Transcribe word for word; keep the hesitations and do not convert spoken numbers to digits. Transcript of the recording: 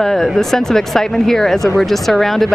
Uh, the sense of excitement here as we're just surrounded by